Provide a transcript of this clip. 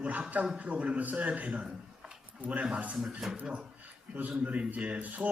확장 프로그램을 써야 되는 부분에 말씀을 드렸고요. 교수님들이 이제 수업.